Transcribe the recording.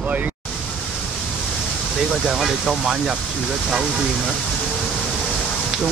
呢個就係我哋昨晚入住嘅酒店啦。